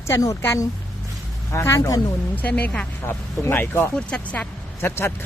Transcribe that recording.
โฉนดกัน ข้างถนนใช่ไหมคะ ครับ ตรงไหนก็ พูดชัด ชัดๆ。